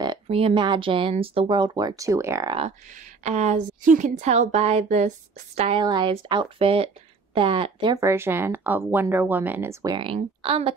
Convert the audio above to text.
It reimagines the World War II era, as you can tell by this stylized outfit that their version of Wonder Woman is wearing. On the